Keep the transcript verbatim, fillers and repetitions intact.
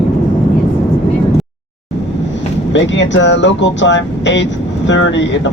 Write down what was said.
Making it uh, local time eight thirty in the